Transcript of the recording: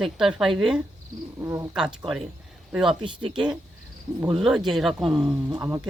Sector 5-এ কাজ করে। ওই অফিস থেকে বললো যে এরকম আমাকে।